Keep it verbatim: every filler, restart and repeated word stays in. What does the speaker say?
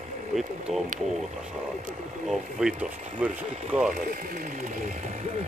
Vittu on puuta, saatana. On vitusta. Myrskyt kaatanut.